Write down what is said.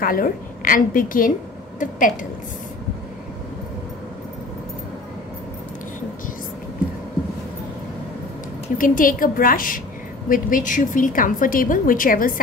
Color and begin the petals. You can take a brush with which you feel comfortable, whichever